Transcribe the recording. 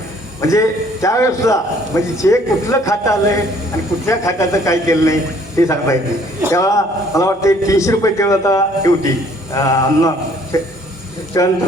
म्हणजे त्यावेळेस सुद्धा म्हणजे जे कुठलं खातं आलं आहे आणि कुठल्या खात्याचं काय केलं नाही ते सांगता येत नाही. तेव्हा मला वाटते 300 रुपये तेव्हा आता हे होती अन्न.